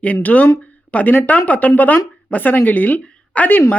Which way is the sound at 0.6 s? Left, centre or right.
Left.